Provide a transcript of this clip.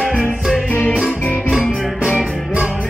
And say, you got me running.